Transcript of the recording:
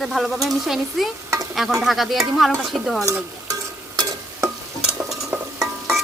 ভালোভাবে মিশাই নিছি। এখন ঢাকা দিয়ে দিব আলুটা সিদ্ধ হওয়ার লাগে।